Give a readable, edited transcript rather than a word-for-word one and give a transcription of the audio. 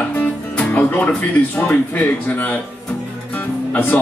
I was going to feed these swimming pigs, and I saw.